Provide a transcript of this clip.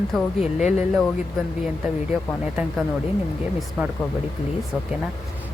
ಅಂತ ಹೋಗಿ ಎಲ್ಲೆಲ್ಲೆಲ್ಲ ಹೋಗಿದ್ದು ಬಂದ್ವಿ ಅಂತ ವಿಡಿಯೋ ಕೊನೆ ತನಕ ನೋಡಿ, ನಿಮಗೆ ಮಿಸ್ ಮಾಡ್ಕೋಬೇಡಿ ಪ್ಲೀಸ್, ಓಕೆನಾ?